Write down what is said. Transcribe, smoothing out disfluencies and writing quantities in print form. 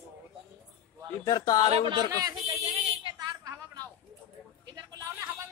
इधर तार है, उधर को। ऐसे चलिए ना, यहीं पे तार हवा बनाओ, इधर को लाओ ना हवा।